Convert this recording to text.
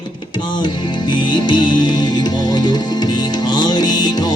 Kanti Bimal nihari.